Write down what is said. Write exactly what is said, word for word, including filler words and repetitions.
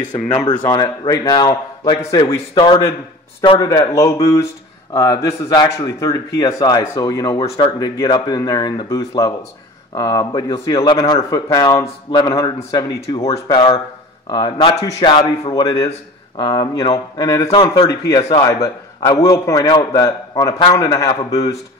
Some numbers on it right now. Like I say, we started started at low boost. Uh, this is actually thirty P S I, so you know we're starting to get up in there in the boost levels. Uh, but you'll see eleven hundred foot-pounds, eleven hundred seventy-two horsepower. Uh, not too shabby for what it is, um, you know, and it's on thirty P S I, but I will point out that on a pound and a half of boost,